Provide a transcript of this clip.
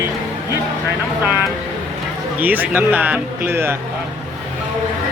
ยีสต์ใส่น้ำตาล ยีสต์น้ำตาลเกลือ ครับ